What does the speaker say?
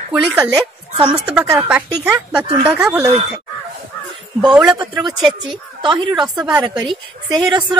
କୁଳି କଲେ ସମସ୍ତ ପ୍ରକାର ପାଟି ଘା ବା ତୁଣ୍ଡ ଘା ଭଲ ହୋଇଥାଏ। ବଉଳ ପତ୍ରକୁ ଛେଚି ତହିଁରୁ ରସ ବାହାର କରି ସେହି ରସରୁ।